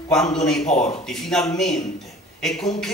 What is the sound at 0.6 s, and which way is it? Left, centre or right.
Speech, left.